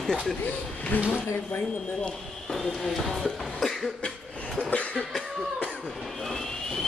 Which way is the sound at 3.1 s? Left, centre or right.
Centre.